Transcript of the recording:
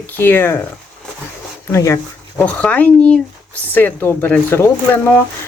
Такі, ну як, охайні, все добре зроблено.